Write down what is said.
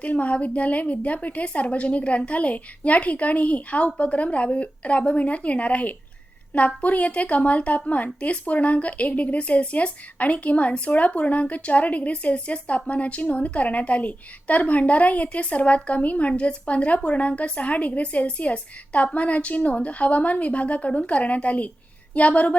महाविद्यालय, विद्यापीठे, सार्वजनिक ग्रंथालय या ठिकाणीही हा उपक्रम राबविण्यात येणार आहे. नागपूर येथे कमाल तापमान 30.1 डिग्री सेल्सिअस आणि किमान 16.4 डिग्री सेल्सिअस तापमानाची नोंद करण्यात आली. तर भंडारा येथे सर्वात कमी म्हणजेच 15.6 डिग्री सेल्सिअस तापमानाची नोंद हवामान विभागाकडून करण्यात आली. याबरोबर.